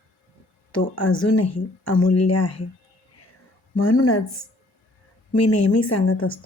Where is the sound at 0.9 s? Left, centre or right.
Left.